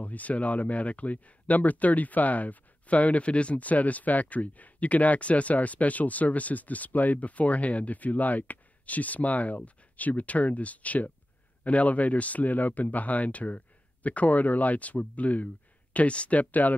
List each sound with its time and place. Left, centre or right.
0.0 s speech: left